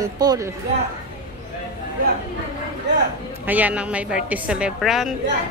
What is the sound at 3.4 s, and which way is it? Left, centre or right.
A woman's voice, centre.